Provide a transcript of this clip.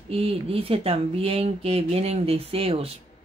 Y dice también que vienen deseos.